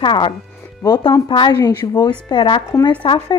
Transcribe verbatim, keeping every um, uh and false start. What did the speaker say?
água. Vou tampar, gente, vou esperar começar a ferver.